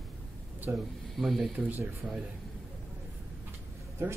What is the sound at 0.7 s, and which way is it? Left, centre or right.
Speech, right.